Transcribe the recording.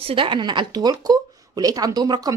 ده أنا نقلته لكم ولقيت عندهم رقم.